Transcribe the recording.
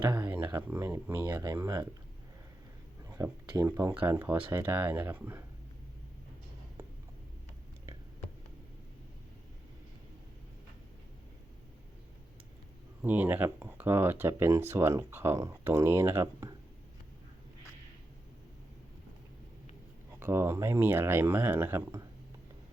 ได้นะครับ ไม่มีอะไรมาก นะครับ ทีมป้องกันพอใช้ได้นะครับ นี่นะครับก็จะเป็นส่วนของตรงนี้นะครับ ก็ไม่มีอะไรมากนะครับ